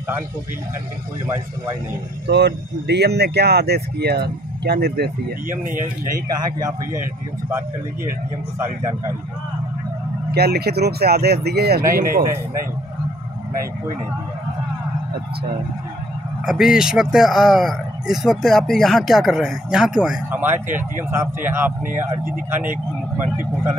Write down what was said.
किसान को भी लिखा, लेकिन कोई हमारी सुनवाई नहीं हुई। तो डीएम ने क्या आदेश किया, क्या निर्देश दिया? डीएम ने यही कहा कि आप भैया एसडीएम से बात कर लीजिए, एसडीएम को सारी जानकारी है। क्या लिखित रूप से आदेश दिए एसडीएम को? नहीं, कोई नहीं दिया। अच्छा, अभी इस वक्त आप यहाँ क्या कर रहे हैं, यहाँ क्यों आए? हम आए थे एसडीएम साहब से यहाँ अपनी अर्जी दिखाने, एक मुख्यमंत्री पोर्टल।